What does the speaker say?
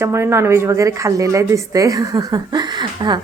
त्यामुळे नॉनव्हेज वगैरे खाल्लेलं दिसते. हां.